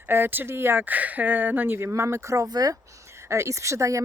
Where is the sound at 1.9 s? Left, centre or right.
Right.